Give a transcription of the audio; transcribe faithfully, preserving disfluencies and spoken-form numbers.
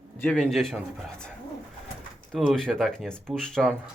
dziewięćdziesiąt procent. Tu się tak nie spuszczam.